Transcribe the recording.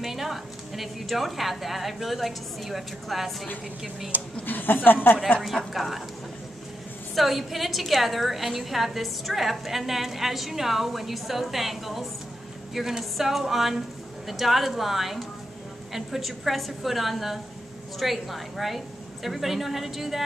May not. And if you don't have that, I'd really like to see you after class so you can give me some of whatever you've got. So you pin it together and you have this strip, and then, as you know, when you sew Thangles, you're going to sew on the dotted line and put your presser foot on the straight line, right? Does everybody know how to do that?